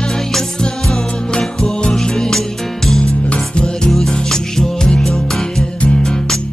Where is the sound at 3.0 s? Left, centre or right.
Centre.